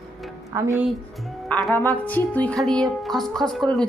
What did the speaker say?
আমি আটা মাখছি, তুই খালি খসখস করে।